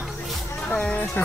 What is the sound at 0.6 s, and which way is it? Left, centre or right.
Speech, centre.